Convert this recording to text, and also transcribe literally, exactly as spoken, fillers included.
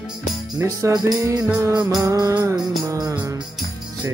निसदिन माङमा।